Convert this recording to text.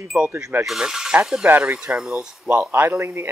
Voltage measurement at the battery terminals while idling the